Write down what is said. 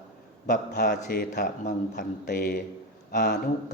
Pabbājetha maṃ bhante